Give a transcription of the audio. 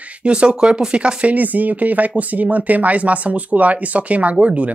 E o seu corpo fica felizinho que ele vai conseguir manter mais massa muscular e só queimar gordura.